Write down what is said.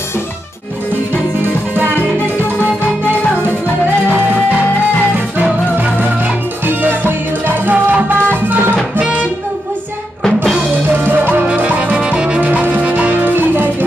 El silencio cae lentamente los huesos. Y no soy una loba, no, yo no voy a robar el dolor. Mira, yo.